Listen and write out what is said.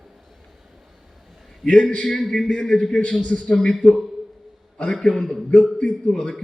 Ancient Indian education system ಇತ್ತು, ಅದಕ್ಕೆ ಒಂದು ಗತ್ತಿತ್ತು, ಅದಕ್ಕೆ.